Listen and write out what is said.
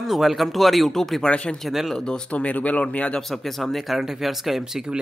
Welcome to our YouTube preparation channel. दोस्तों, मैं रुबेल और मैं आज आप सबके सामने करंट अफेयर्स का एमसीक्यू।